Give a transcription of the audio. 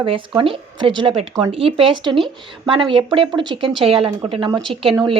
వేసుకొని ఫ్రిడ్జ్లో పెట్టుకోండి. ఈ పేస్ట్ని మనం ఎప్పుడెప్పుడు చికెన్ చేయాలనుకుంటున్నామో చికెను.